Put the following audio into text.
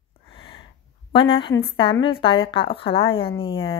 وأنا راح نستعمل طريقة أخرى يعني.